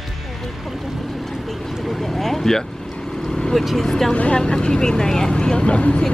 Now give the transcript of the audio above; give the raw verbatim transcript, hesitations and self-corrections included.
So we've come to Huntington Beach for the day. Yeah. Which is down there. We haven't actually been there yet. You'll No. probably see.